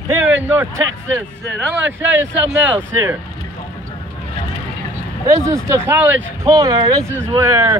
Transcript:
Here in North Texas, and I'm gonna show you something else here. This is the College Corner. This is where